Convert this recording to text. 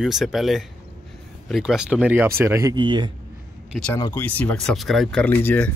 View से पहले request तो मेरी आपसे रहेगी ये कि चैनल को इसी वक्त सब्सक्राइब कर लीजिए।